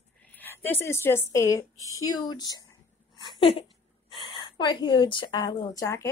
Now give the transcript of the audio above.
This is just a huge, more huge little jacket.